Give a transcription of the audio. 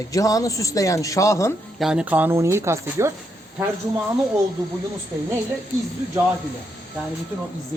Cihanı süsleyen şahın, yani Kanuni'yi kastediyor. Tercümanı oldu bu Yunus Bey neyle? İzzü cahile. Yani bütün o izzet.